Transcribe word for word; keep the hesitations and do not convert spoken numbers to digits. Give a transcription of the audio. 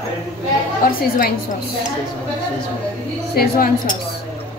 Or Szechuan sauce. Szechuan sauce.